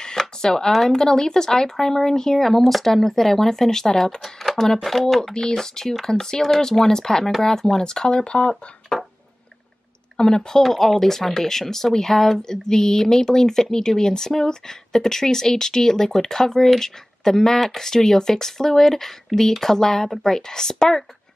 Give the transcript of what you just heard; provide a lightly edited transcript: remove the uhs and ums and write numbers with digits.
So I'm going to leave this eye primer in here. I'm almost done with it. I want to finish that up. I'm going to pull these two concealers. One is Pat McGrath, one is ColourPop. I'm going to pull all these foundations. So we have the Maybelline Fit Me Dewy and Smooth, the Catrice HD Liquid Coverage, the MAC Studio Fix Fluid, the Collab Bright Spark,